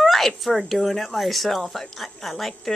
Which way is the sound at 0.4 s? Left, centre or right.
Centre.